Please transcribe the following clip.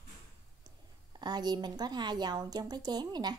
Vì mình có tha dầu trong cái chén này nè.